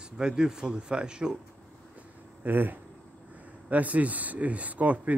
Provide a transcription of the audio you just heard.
Video for the Fitshop. This is Scorpion.